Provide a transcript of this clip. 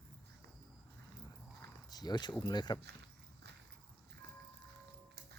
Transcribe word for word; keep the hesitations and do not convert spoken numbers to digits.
เขียวชอุ่มเลยครับ